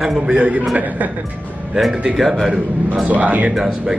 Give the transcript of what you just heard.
Ngombe ya iki meneh. Dan yang ketiga baru masuk angin dan sebagainya.